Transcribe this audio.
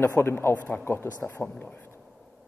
Er vor dem Auftrag Gottes davonläuft.